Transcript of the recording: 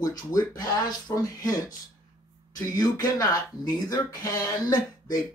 Which would pass from hence to you cannot, neither can they.